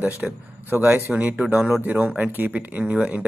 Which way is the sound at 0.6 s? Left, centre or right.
Right.